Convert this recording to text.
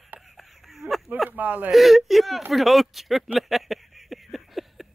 Look at my leg. You broke your leg.